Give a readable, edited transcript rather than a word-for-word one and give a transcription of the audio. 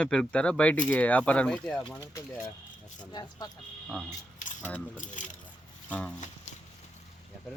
పెరుగుతారా బయటికి వ్యాపారానికి? బయట మదనపల్లి వేస్తాను. మదనపల్లి. ఎక్కడ?